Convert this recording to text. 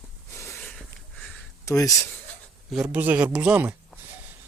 Тобто гарбузи гарбузами.